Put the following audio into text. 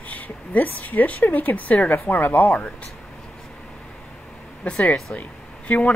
This should be considered a form of art. But seriously, if you want